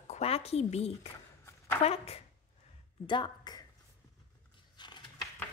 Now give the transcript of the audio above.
Quacky beak, quack, duck.